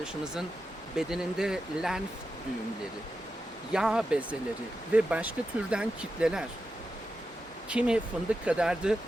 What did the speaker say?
Arkadaşımızın bedeninde lenf düğümleri, yağ bezeleri ve başka türden kitleler. Kimi fındık kadardı.